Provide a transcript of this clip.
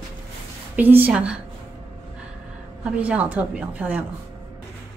冰箱，它冰箱好特别，好漂亮哦。